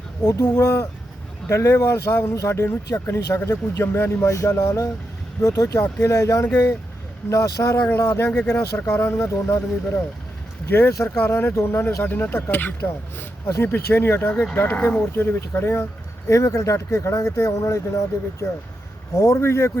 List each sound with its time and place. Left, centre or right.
0.3 s speech: left
1.5 s speech: left
3.2 s speech: left
4.3 s speech: left
7.9 s speech: left
8.3 s speech: centre
9.0 s speech: left
12.0 s speech: left
14.5 s speech: left
15.1 s speech: left
16.3 s speech: left